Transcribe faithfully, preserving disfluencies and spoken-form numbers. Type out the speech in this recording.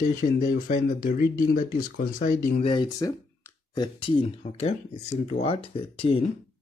tension there, you find that the reading that is coinciding there, it's a thirteen. Okay, it's simply what? thirteen.